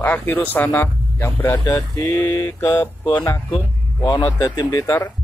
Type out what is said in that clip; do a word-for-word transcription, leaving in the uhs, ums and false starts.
Akhirus Sanah yang berada di Kebon Agung, Wonodadi, Blitar.